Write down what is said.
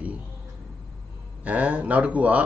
နောက်တစ်ခုက